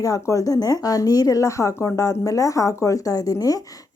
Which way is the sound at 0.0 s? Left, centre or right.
Left.